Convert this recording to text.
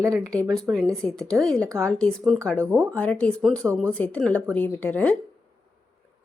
2 table spoon எண்ணெய் சேர்த்துட்டு இதில் 1/4 டீஸ்பூன் கடுகும் 1/2 டீஸ்பூன் சோம்பும் சேர்த்து நல்லா பொரிய விட்டுறேன்.